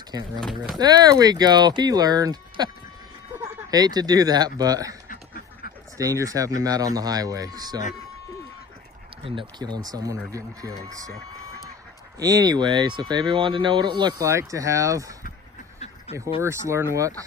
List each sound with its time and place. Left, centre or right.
0.4 s speech: centre
0.7 s speech: centre
3.7 s speech: centre
5.0 s duck: left
5.9 s speech: centre
9.2 s speech: centre
12.2 s speech: centre
16.3 s speech: centre